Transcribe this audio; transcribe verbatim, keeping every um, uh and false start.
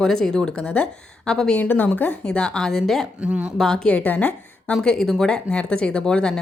പോലെ ചെയ്ത് കൊടുക്കുന്നത്. അപ്പോൾ വീണ്ടും നമുക്ക് ഇത് അതിന്റെ ബാക്കിയായിട്ട് തന്നെ നമുക്ക് ഇതും കൂടെ നേരത്തെ ചെയ്ത പോലെ തന്നെ.